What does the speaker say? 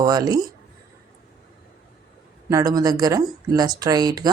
నడుము దగ్గర ఇలా స్ట్రైట్గా.